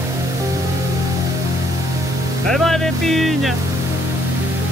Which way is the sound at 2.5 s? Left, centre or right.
Centre.